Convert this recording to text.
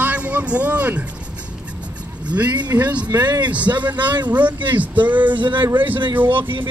911. Leading his main, 7-9 rookies, Thursday night racing, and you're walking.